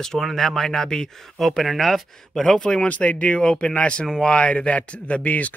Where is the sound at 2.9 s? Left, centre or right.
Left.